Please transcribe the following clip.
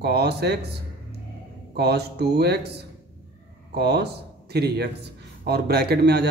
Cos x, cos 2x, cos 3x और bracket में आ जाता।